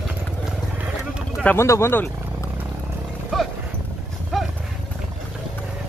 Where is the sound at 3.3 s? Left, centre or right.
Centre.